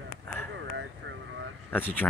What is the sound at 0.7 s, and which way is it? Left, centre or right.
Vehicle, right.